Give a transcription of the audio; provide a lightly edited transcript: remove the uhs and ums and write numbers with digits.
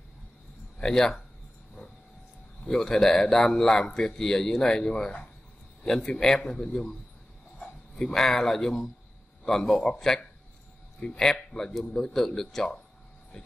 Thấy chưa? Ví dụ thầy để đang làm việc gì ở dưới này nhưng mà nhấn phím F nó vẫn zoom. Phím A là zoom toàn bộ object, phím F là zoom đối tượng được chọn.